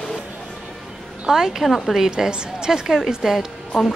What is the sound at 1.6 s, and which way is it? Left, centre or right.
Speech, centre.